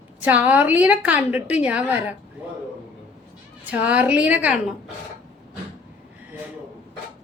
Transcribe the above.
ചാർലീനെ കണ്ടിട്ട് ഞാൻ വരാം. ചാർലീനെ കാണണം.